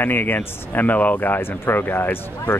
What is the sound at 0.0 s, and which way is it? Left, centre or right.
Speech, left.